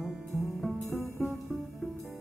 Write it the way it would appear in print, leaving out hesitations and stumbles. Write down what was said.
(no speech)